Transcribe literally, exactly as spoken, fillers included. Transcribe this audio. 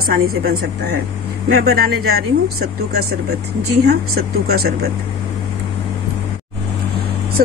आसानी से बन सकता है। मैं बनाने जा रही हूँ सत्तू का शरबत। जी हाँ, सत्तू का शरबत।